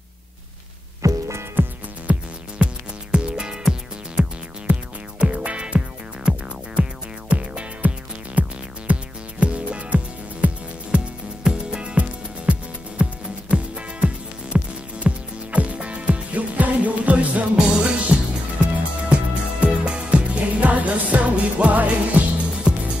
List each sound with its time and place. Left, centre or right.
1.0 s music: right
1.6 s music: right
2.1 s music: right
2.6 s music: centre
4.7 s music: right